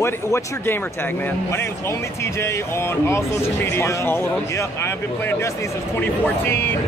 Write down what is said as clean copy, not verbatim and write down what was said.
What's your gamer tag, man? My name's Only TJ on all social media. On all of them? Yep, I've been playing Destiny since 2014.